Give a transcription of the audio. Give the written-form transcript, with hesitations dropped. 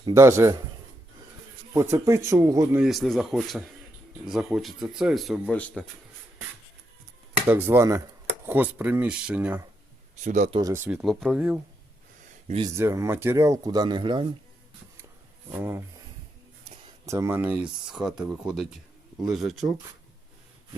Даже поцепить що угодно, якщо захочеться. Це все, бачите, так зване хозприміщення. Сюди теж світло провів. Везде матеріал, куди не глянь. О, це в мене із хати виходить лежачок.